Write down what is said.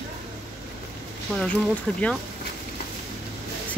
Voilà, je vous montre bien.